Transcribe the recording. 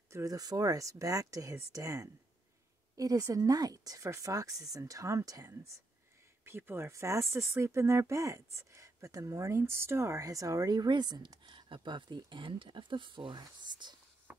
Through the forest back to his den. It is a night for foxes and tomtens. People are fast asleep in their beds, but the morning star has already risen above the end of the forest.